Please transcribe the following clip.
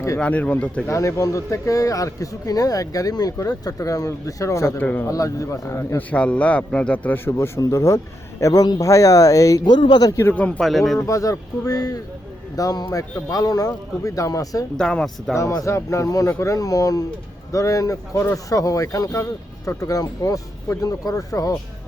রানীর বন্দর থেকে। রানী বন্দর থেকে আর কিছু কিনে এক গাড়ি মিল করে চট্টগ্রামের উদ্দেশ্যে রওনা দেবো। চট্টগ্রাম। আল্লাহ যদি বাঁচায় রাখে। ইনশাআল্লাহ আপনার যাত্রা শুভ সুন্দর হোক। এবং ভাই, এই গরুর বাজার কিরকম পাইলেন? গরুর বাজার খুবই দাম একটা ভালো না, খুবই দাম আছে। দাম আছে, দাম আছে। আপনার মনে করেন মন ধরেন খরচ সহ এখানকার চট্টগ্রাম পৌঁছ পর্যন্ত খরচ সহ।